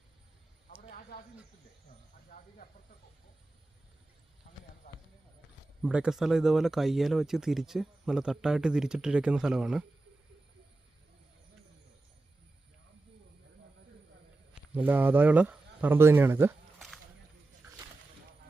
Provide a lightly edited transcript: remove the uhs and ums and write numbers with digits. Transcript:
ഇവിടെയൊക്കെ സ്ഥലം ഇതുപോലെ കയ്യേല വെച്ച് തിരിച്ച് നല്ല തട്ടായിട്ട് തിരിച്ചിട്ടിരിക്കുന്ന സ്ഥലമാണ്. നല്ല ആദായമുള്ള പറമ്പ് തന്നെയാണിത്.